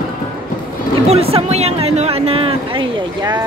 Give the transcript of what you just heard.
Ibulsa mo yung ano, anak. Ay, ay, ay.